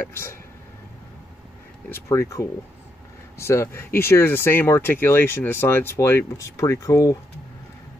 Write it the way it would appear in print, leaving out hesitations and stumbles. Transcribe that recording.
It's pretty cool. So he shares the same articulation as Sideswipe, which is pretty cool.